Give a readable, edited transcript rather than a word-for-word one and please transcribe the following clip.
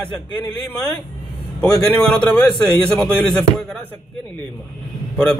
Gracias a Kenny Lima, ¿eh? Porque Kenny me ganó tres veces y ese motor yo le hice fue gracias a Kenny Lima. Pero